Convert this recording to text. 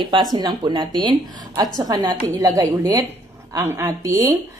Ipasin lang po natin at saka natin ilagay ulit ang ating